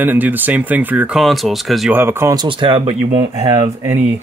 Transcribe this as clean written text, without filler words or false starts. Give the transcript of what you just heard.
And do the same thing for your consoles, because you'll have a consoles tab, but you won't have any